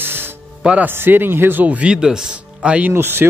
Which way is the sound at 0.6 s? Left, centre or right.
Right.